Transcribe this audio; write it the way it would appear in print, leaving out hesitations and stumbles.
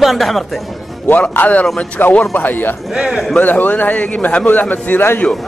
Baan dhex martay. War adeero, majkaa warba haya madaxweynahayagii Maxamuud Axmed Siilaanyo.